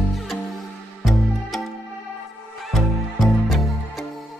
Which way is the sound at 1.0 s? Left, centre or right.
Centre.